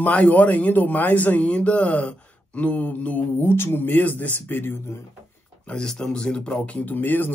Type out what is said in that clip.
Maior ainda ou mais ainda no último mês desse período, né? Nós estamos indo para o quinto mês.